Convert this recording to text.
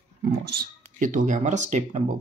MOS. ये तो हो गया हमारा स्टेप नंबर।